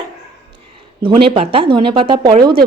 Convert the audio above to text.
ধনে পাতা পরেও দেব।